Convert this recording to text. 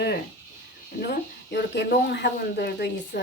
이렇게 롱 화분들도 있어요.